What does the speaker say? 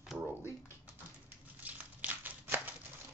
Brolic.